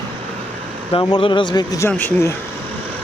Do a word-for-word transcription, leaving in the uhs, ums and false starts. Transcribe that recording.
Ben burada biraz bekleyeceğim şimdi.